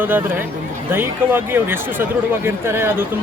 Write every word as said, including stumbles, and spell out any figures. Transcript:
ಹೇಳೋದಾದ್ರೆ ದೈಹಿಕವಾಗಿ ಅವ್ರು ಎಷ್ಟು ಸದೃಢವಾಗಿರ್ತಾರೆ ಅದು ತುಂಬ.